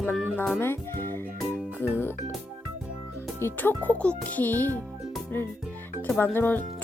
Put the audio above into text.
만든 다음에 이 초코 쿠키를 이렇게 만들어.